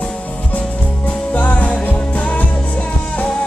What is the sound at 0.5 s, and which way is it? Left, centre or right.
Music, left.